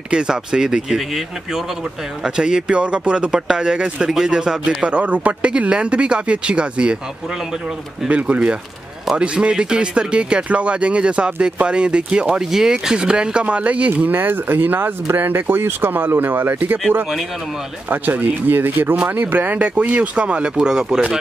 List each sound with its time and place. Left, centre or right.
0.1 s speech: right
4.8 s speech: right
8.1 s speech: right
12.4 s speech: centre; by 14.0 s right
14.0 s speech: right
17.8 s speech: right
18.5 s speech: right; by 21.0 s centre